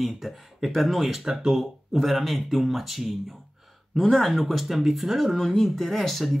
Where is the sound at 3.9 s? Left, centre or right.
Centre.